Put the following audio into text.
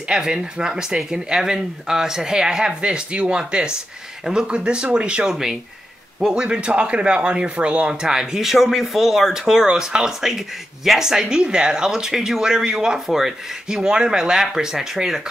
Evan, if I'm not mistaken. Evan said, hey, I have this. Do you want this? And look, this is what he showed me. What we've been talking about on here for a long time. He showed me full art Tauros. I was like, yes, I need that. I will trade you whatever you want for it. He wanted my Lapras, and I traded a